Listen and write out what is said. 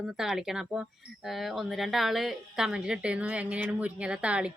ഒന്ന് താളിക്കണം. അപ്പോൾ ഒന്ന് രണ്ടാൾ കമൻറ്റിലിട്ടിരുന്നു എങ്ങനെയാണ് മുരിങ്ങയില.